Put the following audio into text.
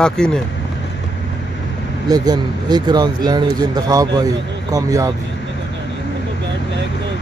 बाकी ने, लेकिन एक रन लैन विच इंतखाब भाई कामयाब।